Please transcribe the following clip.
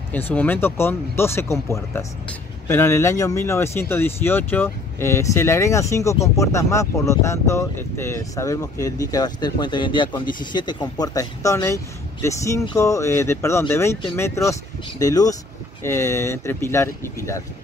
En su momento con 12 compuertas. Pero en el año 1918 se le agregan 5 compuertas más, por lo tanto sabemos que el dique de Ballester cuenta hoy en día con 17 compuertas Stoney de 20 metros de luz entre pilar y pilar.